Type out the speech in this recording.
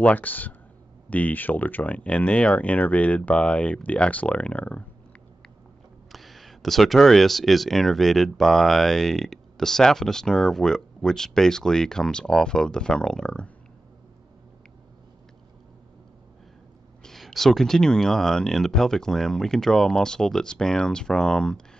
Flex the shoulder joint, and they are innervated by the axillary nerve. The sartorius is innervated by the saphenous nerve, which basically comes off of the femoral nerve. So continuing on in the pelvic limb, we can draw a muscle that spans from